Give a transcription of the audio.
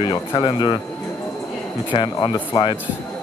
Your calendar. You can on the flight.